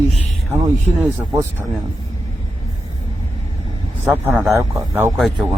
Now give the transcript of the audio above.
하노이 시내에서 버스 타면 사파나 라오카이 쪽은.